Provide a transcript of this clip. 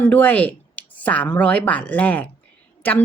ด้วย 300 บาทแรก จำ